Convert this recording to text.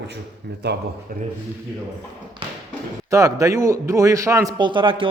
Хочу метабо реабілітувати. Так, даю другий шанс 1,5 кг.